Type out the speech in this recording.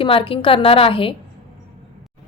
Marking करणार आहे.